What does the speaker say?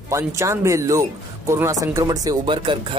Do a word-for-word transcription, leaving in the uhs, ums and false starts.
पंचानवे लोग कोरोना संक्रमण से उबर कर घर।